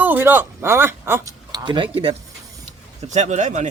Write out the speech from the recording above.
ພີ່ນ້ອງ ມາ ມາ ເອົາ กินไหม กินแบบแซ่บๆ เลยได้มานี่.